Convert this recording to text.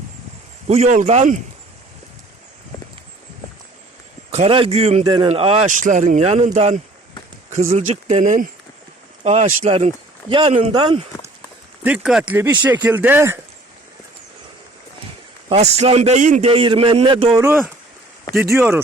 Bu yoldan Karagüğüm denen ağaçların yanından, Kızılcık denen ağaçların yanından dikkatli bir şekilde Aslan Bey'in değirmenine doğru gidiyoruz.